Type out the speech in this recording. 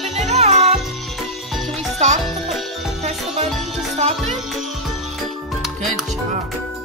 Open it up. Can we stop press the button to stop it? Good job.